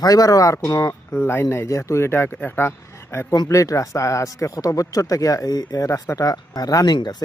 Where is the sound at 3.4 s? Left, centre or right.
Left.